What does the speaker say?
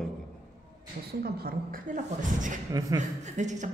저 순간 바로 큰일 날 뻔했어 지금. 내 직장.